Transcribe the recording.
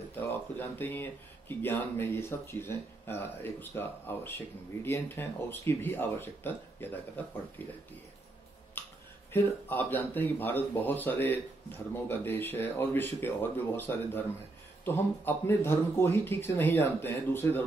देता है। आप तो जानते ही हैं कि ज्ञान में ये सब चीज़ें एक उसका आवश्यक इंग्रेडिएंट हैं और उसकी भी आवश्यकता यदा कदा पड़ती रहती है। फिर आप जानते हैं कि भारत बहुत सारे धर्मों का देश है और विश्व के और भी बहुत सारे धर्म हैं, तो हम अपने धर्म को ही ठीक से नहीं जानते हैं, दूसरे धर्म।